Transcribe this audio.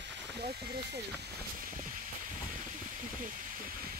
باشه، برو سری.